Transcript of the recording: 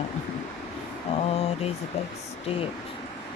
Oh, there's a big step.